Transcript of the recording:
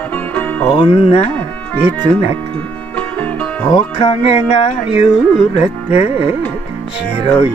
女いつなくおかげが揺れて白い。